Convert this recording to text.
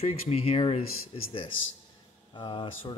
Intrigues me here is this sort